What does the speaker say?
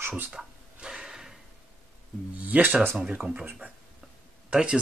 Szósta. Jeszcze raz mam wielką prośbę. Dajcie